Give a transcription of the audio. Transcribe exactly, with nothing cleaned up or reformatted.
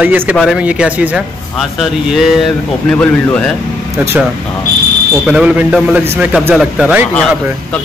ये इसके बारे में ये क्या चीज़ है? हाँ सर, ये ओपनेबल विंडो है। अच्छा, हाँ, ओपनेबल विंडो मतलब जिसमें कब्जा लगता है, राइट? हाँ, यहाँ पे।